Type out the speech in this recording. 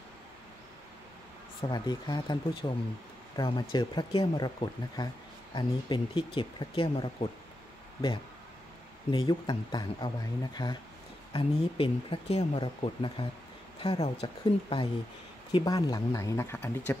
สวัสดีค่ะท่านผู้ชม เรามาเจอพระแก้วมรกตนะคะ อันนี้เป็นที่เก็บพระแก้วมรกต แบบ ในยุคต่างๆเอาไว้นะคะ อันนี้เป็นพระแก้วมรกตนะคะ ถ้าเราจะขึ้นไปที่บ้านหลังไหนนะคะ อันนี้จะ